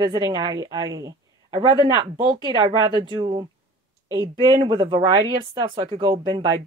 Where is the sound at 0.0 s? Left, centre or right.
Centre.